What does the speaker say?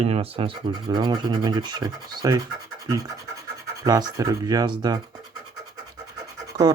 Nie ma sensu, bo już wiadomo, że nie będzie trzech. Safe, pik, plaster, gwiazda.